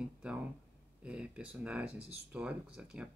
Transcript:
Então, personagens históricos a quem a